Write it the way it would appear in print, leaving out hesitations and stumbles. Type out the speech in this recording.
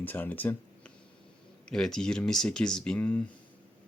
İnternetin. Evet, 28.000.